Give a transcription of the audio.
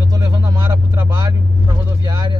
Eu tô levando a Mara pro trabalho, pra rodoviária.